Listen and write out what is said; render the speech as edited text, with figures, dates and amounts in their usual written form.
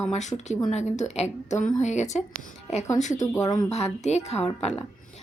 আমার শুটকি ভুনা কিন্তু একদম হয়ে গেছে। এখন শুধু গরম ভাত দিয়ে খাওয়ার পালা।